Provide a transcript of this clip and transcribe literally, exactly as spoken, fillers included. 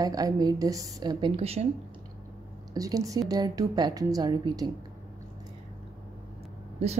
I made this uh, pincushion. As you can see, there are two patterns are repeating. This